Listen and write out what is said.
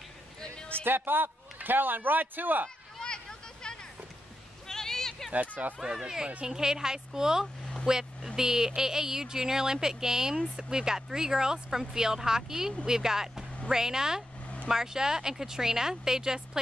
Step up. Caroline, right to her. That's off there. Red Here at Kincaid High School with the AAU Junior Olympic Games. We've got three girls from field hockey. We've got Raina, Marsha, and Katrina. They just played.